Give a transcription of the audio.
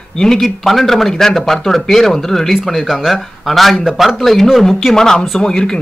இன்னைக்கு 12:30 மணிக்கு தான் இந்த படத்தோட பேரை வந்துட்டு ரிலீஸ் பண்ணியிருக்காங்க. ஆனா இந்த படத்துல இன்னொரு முக்கியமான அம்சமும் இருக்குங்க.